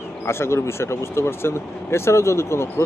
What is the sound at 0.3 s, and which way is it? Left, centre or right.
Speech, left.